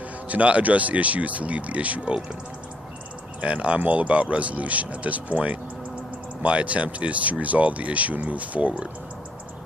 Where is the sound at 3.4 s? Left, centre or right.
Right.